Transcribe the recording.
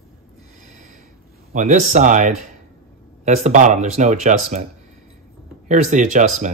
On this side, that's the bottom, there's no adjustment. Here's the adjustment.